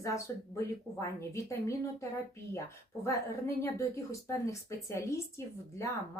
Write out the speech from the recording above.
Засоби лікування, вітамінотерапія, повернення до якихось певних спеціалістів для